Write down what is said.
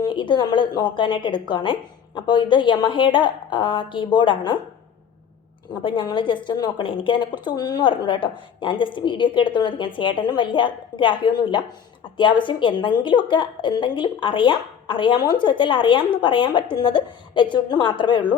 ഇത് നമ്മൾ നോക്കാനായിട്ട് എടുക്കുകയാണേ. അപ്പോൾ ഇത് യമഹയുടെ കീബോർഡാണ്. അപ്പോൾ ഞങ്ങൾ ജസ്റ്റ് ഒന്ന് നോക്കണേ. എനിക്കതിനെക്കുറിച്ച് ഒന്നും അറിഞ്ഞൂടാ കേട്ടോ. ഞാൻ ജസ്റ്റ് വീഡിയോ ഒക്കെ എടുത്തുകൊണ്ടിരിക്കുകയാണ്. ചേട്ടനും വലിയ ഗ്രാഹ്യമൊന്നുമില്ല. അത്യാവശ്യം എന്തെങ്കിലും അറിയാമോ എന്ന് ചോദിച്ചാൽ അറിയാമെന്ന് പറയാൻ പറ്റുന്നത് ലച്ചൂട്ടിന് മാത്രമേ ഉള്ളൂ.